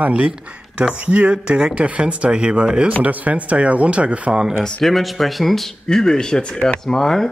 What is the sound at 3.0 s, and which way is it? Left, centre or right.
Speech, right.